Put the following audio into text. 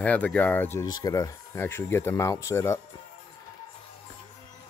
I have the guards, I just gotta actually get the mount set up.